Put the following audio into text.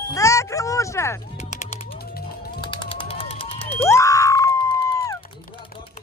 Декра лучше!